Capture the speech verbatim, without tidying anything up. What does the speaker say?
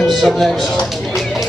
Up next.